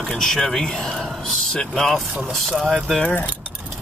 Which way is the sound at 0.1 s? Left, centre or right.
Centre.